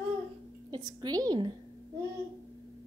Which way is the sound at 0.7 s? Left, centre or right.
Centre.